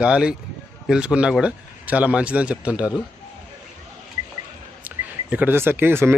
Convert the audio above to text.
గాలి పీల్చుకున్నా కూడా చాలా మంచిదని చెప్తుంటారు. ఇక్కడ వచ్చేసరికి స్విమ్మింగ్.